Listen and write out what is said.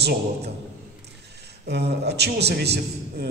Золото. От чего зависит?